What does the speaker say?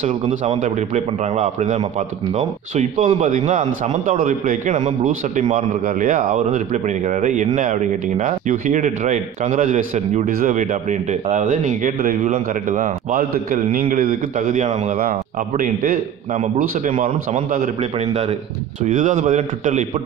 வந்து சமந்தா இப்படி ரிப்ளை பண்றாங்களா அப்படின்னு தான் நம்ம பார்த்துட்டு இருந்தோம். ஸோ இப்போ வந்து பார்த்தீங்கன்னா அந்த சமந்தாவோட ரிப்ளைக்கு நம்ம ப்ளூ சட்டை மாறன் இருக்கார் இல்லையா, அவர் வந்து ரிப்ளை பண்ணியிருக்காரு. என்ன அப்படின்னு கேட்டிங்கன்னா, you heard it right, congratulation, you deserve it அப்படின்ட்டு. அதாவது நீங்க கேட்ட ரிவ்யூலாம் கரெக்டு தான், வாழ்த்துக்கள், நீங்கள் இதுக்கு தகுதியானவங்க தான் அப்படின்ட்டு நம்ம ப்ளூ சட்டை மாறனும் சமந்தாவுக்கு ரிப்ளை பண்ணியிருந்தாரு. ஸோ இதுதான் வந்து பார்த்தீங்கன்னா ட்விட்டரில் இப்போ.